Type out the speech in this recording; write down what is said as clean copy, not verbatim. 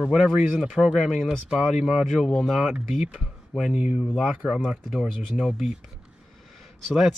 For whatever reason, the programming in this body module will not beep when you lock or unlock the doors. There's no beep. So that's